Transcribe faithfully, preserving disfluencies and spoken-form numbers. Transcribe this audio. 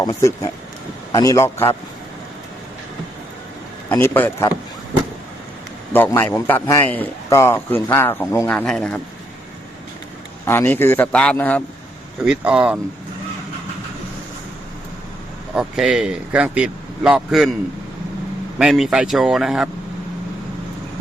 มันสึกฮะ อันนี้ล็อกครับ อันนี้เปิดครับ ดอกใหม่ผมตัดให้ก็คืนค่าของโรงงานให้นะครับ อันนี้คือสตาร์ทนะครับ สวิตช์ on โอเค เครื่องติดรอบขึ้น ไม่มีไฟโชว์นะครับ